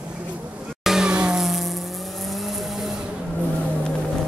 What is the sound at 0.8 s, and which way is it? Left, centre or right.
Vehicle, centre.